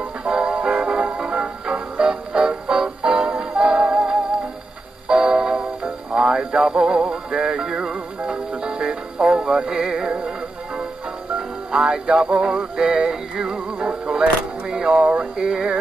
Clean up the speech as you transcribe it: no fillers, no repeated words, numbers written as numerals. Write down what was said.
I double dare you to sit over here. I double dare you to lend me your ear.